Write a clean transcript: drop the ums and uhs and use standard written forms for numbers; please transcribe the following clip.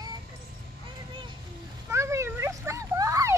Mommy, where's my boy?